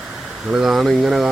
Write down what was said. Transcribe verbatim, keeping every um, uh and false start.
നിങ്ങൾ കാണും, ഇങ്ങനെ.